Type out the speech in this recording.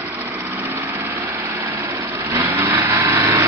(no speech)